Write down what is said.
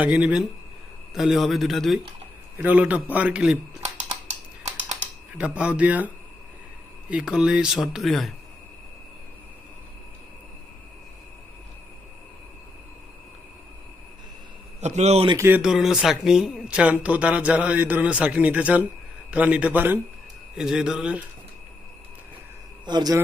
লাগিয়ে নেবেন, তাহলে হবে দুটা দুই। এটা হলো একটা পার ক্লিপ, এটা পাও দিয়া ই করলেই শর্ট তৈরি হয়। আপনারা অনেকে এ ধরনের চাকনি চান, তো তারা যারা এই ধরনের চাকনি নিতে চান তারা নিতে পারেন, এই যে এই ধরনের। আর যারা